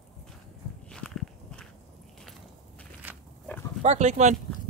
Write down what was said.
Barkley, come on.